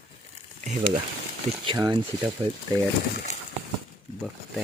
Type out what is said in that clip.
हे बघा, ते छान सीताफळ तयार झाले. बघताय.